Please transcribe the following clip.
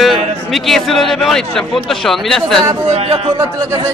Mi készülődőben van itt pontosan? Mi lesz ez? Igazából gyakorlatilag ez.